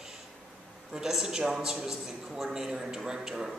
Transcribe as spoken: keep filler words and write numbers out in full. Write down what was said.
Rodessa Jones, who is the coordinator and director of